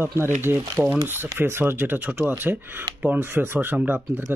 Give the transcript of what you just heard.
আপনার এই যে ponds face wash যেটা ছোট আছে, ponds face wash আমরা আপনাদের কাছে।